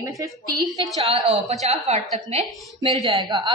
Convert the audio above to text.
में सिर्फ 30 से 50 वाट तक में मिल जाएगा।